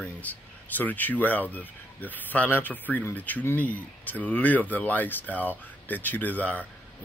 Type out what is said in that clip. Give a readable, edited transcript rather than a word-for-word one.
So that you have the financial freedom that you need to live the lifestyle that you desire.